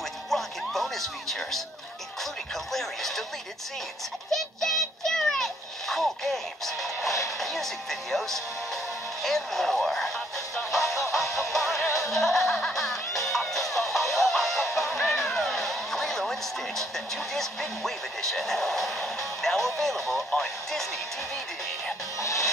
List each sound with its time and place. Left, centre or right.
0.3 s music: centre
2.5 s speech: centre
4.3 s child singing: centre
7.2 s speech: centre
11.9 s music: centre
22.2 s music: left